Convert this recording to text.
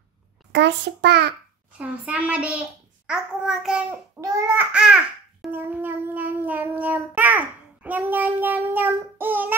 Kasih, Pak. Sama-sama, Dek. Aku makan dulu ah. Nyam nyam nyam nyam nyam. Nyam nyam nyam nyam. Enak.